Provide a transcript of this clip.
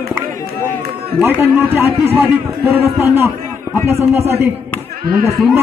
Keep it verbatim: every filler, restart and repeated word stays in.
White and ची आतिषबाजी करत असताना आपल्या संघासाठी. सुंदर.